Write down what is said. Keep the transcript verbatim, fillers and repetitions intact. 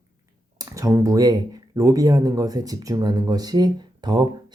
정부에 로비하는 것에 집중하는 것이 더.